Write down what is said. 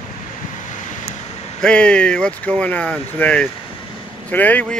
Hey, what's going on today? Today we